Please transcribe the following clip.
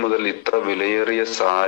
മുതൽ ഇത്ര വിലയേറിയ സാരി.